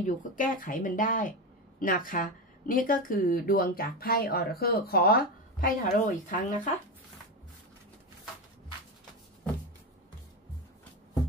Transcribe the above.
อยู่ก็แก้ไขมันได้นะคะ นี่ก็คือดวงจากไพ่ oracle ขอไพ่ทาโร่อีกครั้งนะคะ